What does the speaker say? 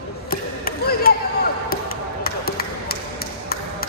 Muy bien, amor.